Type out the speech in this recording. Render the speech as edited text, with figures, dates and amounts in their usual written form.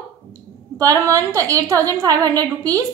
Per month 8,500 rupees.